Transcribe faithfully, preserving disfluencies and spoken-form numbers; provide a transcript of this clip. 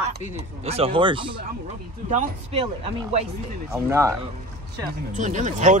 It's a horse. Don't spill it. I mean, waste it. I'm not. Hold.